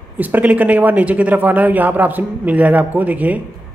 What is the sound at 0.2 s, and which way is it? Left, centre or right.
Speech, right.